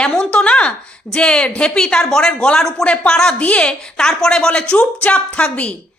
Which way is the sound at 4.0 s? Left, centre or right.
Centre.